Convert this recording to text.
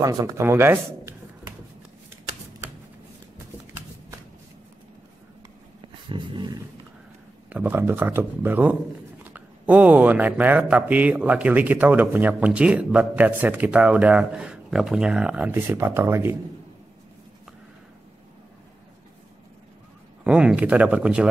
Langsung ketemu guys. Kita bakal ambil kartu baru. Oh, Nightmare, tapi luckily kita udah punya kunci, but that's it, kita udah nggak punya antisipator lagi. Kita dapat kunci.